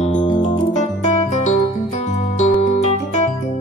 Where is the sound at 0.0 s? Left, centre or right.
Left.